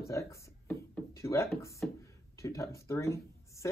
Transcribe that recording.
X, 2x, 2 times 3, 6.